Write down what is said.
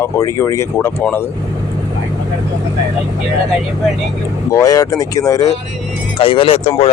ഒഴുകി ഒഴുകി കൂടെ പോണത്. ബോയായിട്ട് നിൽക്കുന്നവർ കൈവല എത്തുമ്പോഴാണ്.